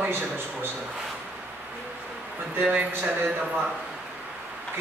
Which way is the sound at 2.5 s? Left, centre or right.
Right.